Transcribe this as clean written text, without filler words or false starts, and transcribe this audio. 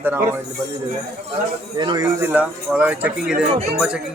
ನಾವು ಇಲ್ಲಿ ಬಂದಿದ್ದೇವೆ. ಏನೂ ಯೂಸ್ ಇಲ್ಲ. ಒಳಗಡೆ ಚೆಕಿಂಗ್ ಇದೆ, ತುಂಬ ಚೆಕಿಂಗ್.